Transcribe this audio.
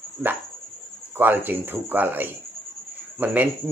ដាក់កលជើងធូបកលអីមិនមែន។